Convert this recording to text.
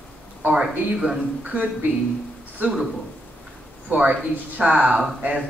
or even could be suitable for each child as